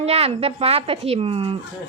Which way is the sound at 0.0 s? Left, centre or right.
Right.